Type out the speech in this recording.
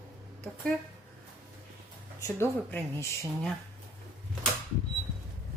Таке чудове приміщення.